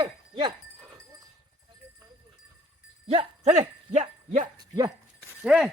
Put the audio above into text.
या या, चले या या या ए.